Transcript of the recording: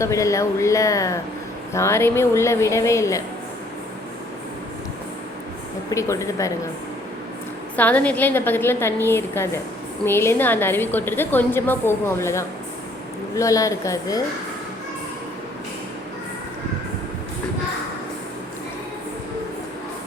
விடலை, உள்ள யாரையுமே உள்ளே விடவே இல்லை. எப்படி கொட்டுது பாருங்க. சாதாரண நேரத்தில் இந்த பக்கத்தில் தண்ணியே இருக்காது. மேலேருந்து அந்த அருவி கொட்டுறது கொஞ்சமாக போகும், அவ்வளோதான். இவ்வளோலாம் இருக்காது.